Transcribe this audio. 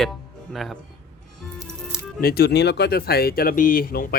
นะครับ ในจุดนี้เราก็จะใส่จระบีลงไป